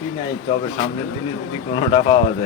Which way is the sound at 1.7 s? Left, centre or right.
Centre.